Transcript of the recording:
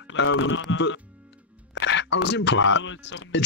But I was in Plat.